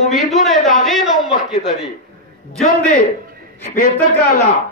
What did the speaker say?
امیدونه یې د هغې نه هم مخکې ته دي. ژوند یې 60 کاله.